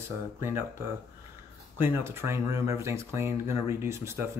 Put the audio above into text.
Cleaned out the train room. Everything's clean. Gonna redo some stuff.